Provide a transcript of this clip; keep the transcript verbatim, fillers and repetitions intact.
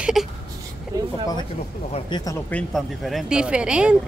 Lo que pasa es que los, los artistas lo pintan diferente. Diferente.